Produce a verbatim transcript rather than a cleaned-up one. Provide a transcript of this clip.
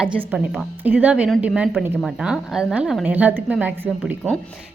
Adjust பண்ணிப்பான். இதுதான் வேணும்னு demand பண்ணிக்க மாட்டான். அதனால அவனை எல்லாத்துக்குமே மேக்ஸிமம் பிடிக்கும்.